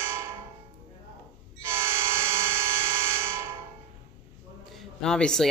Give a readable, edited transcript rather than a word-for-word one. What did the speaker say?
And obviously,